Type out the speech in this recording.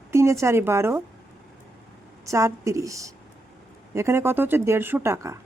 3 4 12, 4 30, এখানে কত হচ্ছে? 150 টাকা।